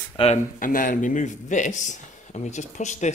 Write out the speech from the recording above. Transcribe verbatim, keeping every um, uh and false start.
Um, and then we move this, and we just push this.